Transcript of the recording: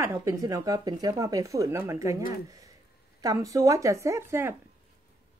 เฮาเป็นซี่เนาะ ก็เป็นเสื้อผ้าไปฝืนเนาะ มันก็ยาก ตำซั่วจะแซ่บๆ